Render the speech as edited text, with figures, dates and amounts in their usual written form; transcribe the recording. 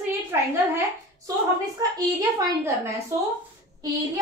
ये ट्रायंगल है, सो हमने इसका एरिया फाइंड करना है। So area